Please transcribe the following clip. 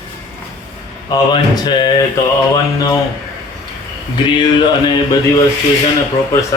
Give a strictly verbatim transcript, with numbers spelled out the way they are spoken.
Oven છે, તો અવનનો grill અને બધી વસ્તુ છે ને પ્રોપર.